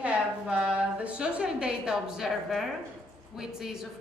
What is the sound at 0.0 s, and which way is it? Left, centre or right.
A woman's voice, centre.